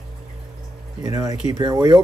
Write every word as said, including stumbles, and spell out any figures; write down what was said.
You know, and I keep hearing, well, you